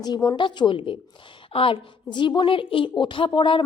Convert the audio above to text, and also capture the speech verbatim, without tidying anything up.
জীবনটা চলবে। আর জীবনের এই ওঠা পড়ার।